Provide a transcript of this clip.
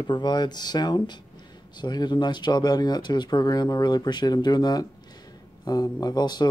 Provide sound. So he did a nice job adding that to his program. I really appreciate him doing that. I've also